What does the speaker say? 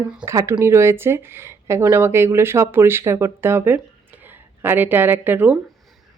খাটুনি রয়েছে, এখন আমাকে এগুলো সব পরিষ্কার করতে হবে। আর এটা আর একটা রুম।